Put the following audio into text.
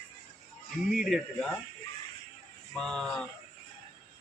ఇమ్మీడియట్గా మా.